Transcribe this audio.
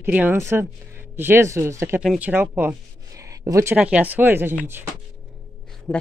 Criança, Jesus, aqui é pra me tirar o pó. Eu vou tirar aqui as coisas, gente.